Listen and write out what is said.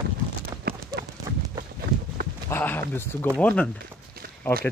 Ah, bist du gewonnen? Okay.